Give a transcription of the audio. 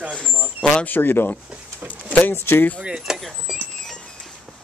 Talking about. Well, I'm sure you don't. Thanks, Chief. Okay, take care.